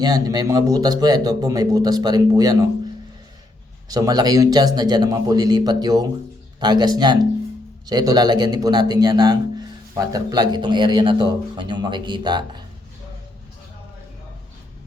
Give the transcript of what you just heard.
Yan, may mga butas po. Ito po, may butas pa rin po yan, oh. So malaki yung chance na dyan naman po lilipat yung tagas niyan. So ito, lalagyan din po natin yan ng water plug. Itong area na to, kung nyo makikita.